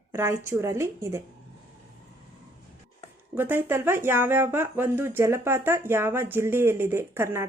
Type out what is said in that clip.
ರಾಯಚೂರಲ್ಲಿ ಇದೆ. ಗೊತ್ತಾಯ್ತಲ್ವಾ ಯಾವ್ಯಾವ ಒಂದು ಜಲಪಾತ ಯಾವ ಜಿಲ್ಲೆಯಲ್ಲಿದೆ ಕರ್ನಾಟಕ.